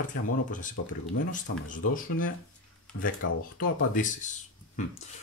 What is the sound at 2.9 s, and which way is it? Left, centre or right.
Speech, left.